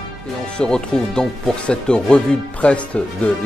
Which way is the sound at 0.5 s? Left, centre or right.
Centre.